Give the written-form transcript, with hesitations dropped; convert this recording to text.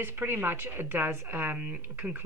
This pretty much does conclude.